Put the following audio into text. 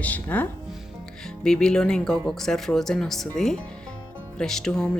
ఫ్రెష్గా. బీబీలోనే ఇంకా ఒక్కొక్కసారి ఫ్రోజన్ వస్తుంది. Fresh to home.